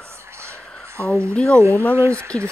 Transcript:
아, 우리가 원하던 스킬이.